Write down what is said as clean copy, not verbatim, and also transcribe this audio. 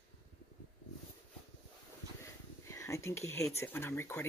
I think he hates it when I'm recording.